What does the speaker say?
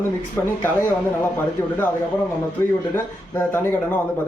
Mix பண்ணி களையை வந்து நல்லா பருத்தி விட்டுட்டு அதுக்கப்புறம் நம்ம தூவி விட்டுட்டு இந்த தண்ணி கட்டணம் வந்து.